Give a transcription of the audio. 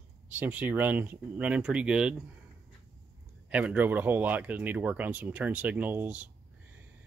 Seems to be running pretty good. Haven't drove it a whole lot because I need to work on some turn signals.